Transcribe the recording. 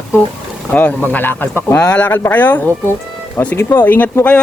Po. Oh, Mangalakal pa ko. Mangangalakal pa kayo? Opo. O sige po, ingat po kayo.